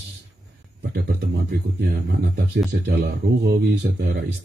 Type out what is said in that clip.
Pada pertemuan berikutnya makna tafsir secara lughawi, secara